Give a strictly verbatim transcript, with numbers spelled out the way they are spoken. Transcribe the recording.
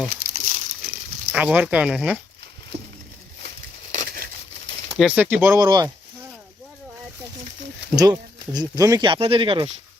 আবহাওয়ার কারণে না? এর চেয়ে কি বড় বড় হয়? জ- জ- জমি কি আপনাদেরই কারো?